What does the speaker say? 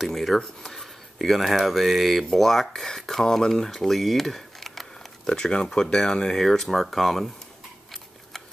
Multimeter. You're going to have a black common lead that you're going to put down in here. It's marked common.